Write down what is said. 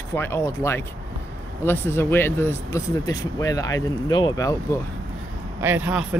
Quite odd, like, unless there's a way, unless there's a different way that I didn't know about, but I had half an